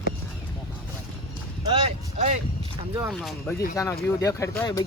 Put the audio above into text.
આમ જો, આમ બગીચાનો વ્યૂ દેખાડતો હોય.